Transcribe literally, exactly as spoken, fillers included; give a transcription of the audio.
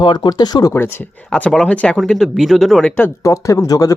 করতে শুরু করেছে। আচ্ছা, বলা হয়েছে এখন কিন্তু বিনোদনে অনেকটা তথ্য এবং যোগাযোগ।